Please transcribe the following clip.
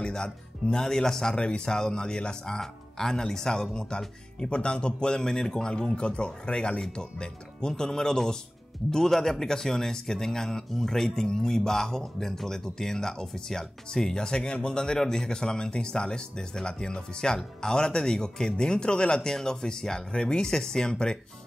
Calidad, nadie las ha revisado, nadie las ha analizado como tal y por tanto pueden venir con algún que otro regalito dentro. Punto número 2. Duda de aplicaciones que tengan un rating muy bajo dentro de tu tienda oficial. Sí, ya sé que en el punto anterior dije que solamente instales desde la tienda oficial. Ahora te digo que dentro de la tienda oficial revises siempre